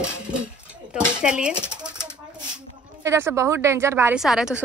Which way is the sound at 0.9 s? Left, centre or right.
Centre.